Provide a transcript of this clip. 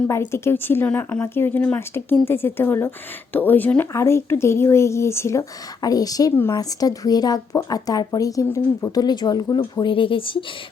বাড়িতে কেউ ছিল না, আমাকে ওই জন্য মাছটা কিনতে যেতে হলো। তো ওই জন্য আরও একটু দেরি হয়ে গিয়েছিলো। আর এসে মাছটা ধুয়ে রাখবো, আর তারপরেই কিন্তু আমি বোতলে জলগুলো ভরে রেখেছি।